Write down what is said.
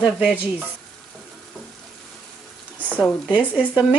The veggies. So this is the mix.